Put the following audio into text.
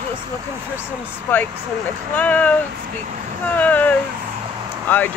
Just looking for some spikes in the clouds because I